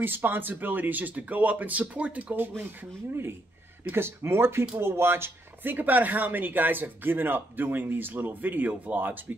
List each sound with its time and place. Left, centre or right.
0.0 s speech: right